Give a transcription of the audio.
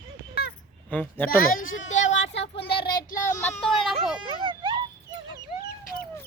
ఎట్టుంది? బ్యాలెన్స్ ఉంది, వాట్సాప్ ఉంది, రేట్లో మొత్తం నాకు.